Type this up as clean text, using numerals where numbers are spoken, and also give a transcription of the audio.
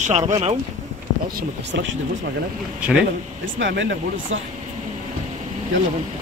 العربية معاهم. خلاص ما تكسركش تليفون، اسمع كلامي. عشان إيه؟ اسمع منك بقول الصح. يلا بينا.